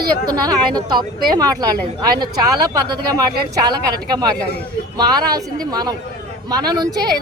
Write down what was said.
చెప్తున్నాను, ఆయన తప్పే మాట్లాడలేదు. ఆయన చాలా పద్ధతిగా మాట్లాడి, చాలా కరెక్ట్గా మాట్లాడాడు. మారాల్సింది మనం, మన నుంచే.